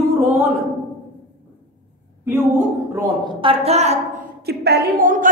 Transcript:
प्लूरोन, प्लूरोन, अर्थात कि पैलीमोन का।